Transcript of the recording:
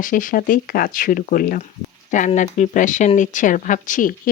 সাথেই কাজ শুরু করলাম। রান্নার প্রিপারেশান নিচ্ছি আর ভাবছি।